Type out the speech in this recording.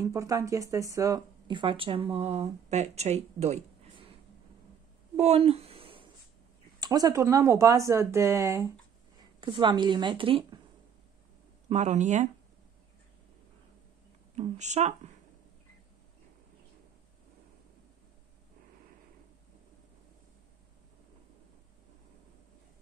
Important este să îi facem pe cei doi. Bun. O să turnăm o bază de câțiva milimetri maronie. Așa.